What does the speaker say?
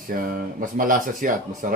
Mas malasa siya at masarap.